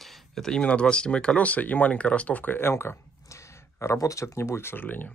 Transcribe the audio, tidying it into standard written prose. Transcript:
Это именно 27-е колеса и маленькая ростовка М-ка. Работать это не будет, к сожалению.